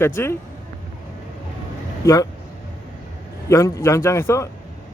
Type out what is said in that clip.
까지 연장해서.